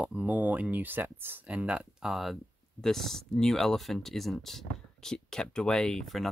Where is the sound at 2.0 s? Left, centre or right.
Centre.